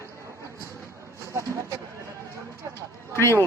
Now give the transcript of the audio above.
Cream.